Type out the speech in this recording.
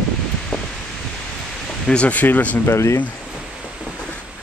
Wie so vieles in Berlin.